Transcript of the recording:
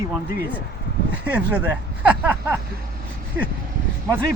Вон, дивіться. МЖД. Матвій.